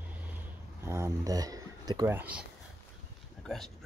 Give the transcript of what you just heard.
And the grass. The grass is